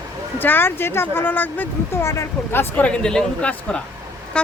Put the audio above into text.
যার যেটা ভালো লাগবে দ্রুত অর্ডার করবেন। কাজ করা কিন্তু, এগুলো কাজ করা।